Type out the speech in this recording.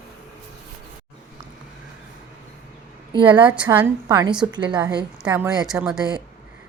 याला छान पाणी सुटलेलं आहे, त्यामुळे याच्यामध्ये.